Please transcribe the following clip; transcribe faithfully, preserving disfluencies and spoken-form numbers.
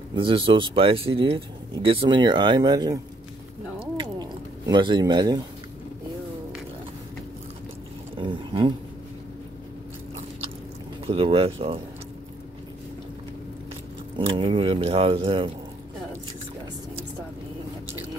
This is so spicy, dude. You get some in your eye, imagine? No. I said imagine? Ew. Mm-hmm. Put the rest on. Mm, this is gonna be hot as hell. That looks disgusting. Stop eating it, please.